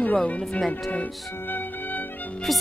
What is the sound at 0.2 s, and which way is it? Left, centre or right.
Speech, centre.